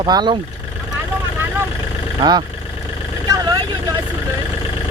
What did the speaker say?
พานลง เอาพานลงเอาพานลง อ่า เจ้าเลยอยู่จอยสุดเลย